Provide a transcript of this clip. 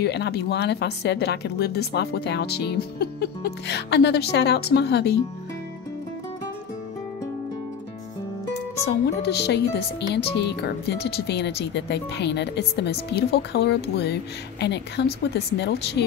And I'd be lying if I said that I could live this life without you. Another shout out to my hubby. So I wanted to show you this antique or vintage vanity that they painted. It's the most beautiful color of blue, and it comes with this metal chair.